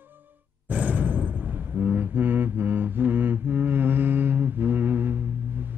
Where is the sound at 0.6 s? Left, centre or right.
Right.